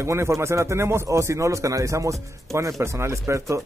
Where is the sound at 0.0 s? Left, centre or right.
Right.